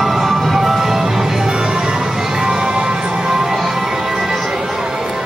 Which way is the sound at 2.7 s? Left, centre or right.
Right.